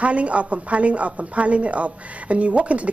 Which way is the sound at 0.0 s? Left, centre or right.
Right.